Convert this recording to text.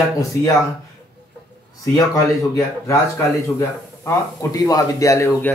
Siya college हो गया, राज college हो गया, हाँ, कुटीर महाविद्यालय हो गया।